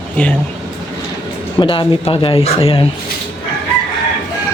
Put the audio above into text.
Ayan. Madami pa, guys. Ayan.